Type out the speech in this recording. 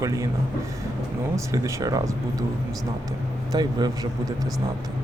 Коліна. Ну, в слідуючий раз буду знати. Та й ви вже будете знати.